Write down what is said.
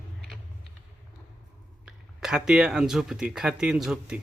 खाते आणि झोपती, खाते आणि झोपती.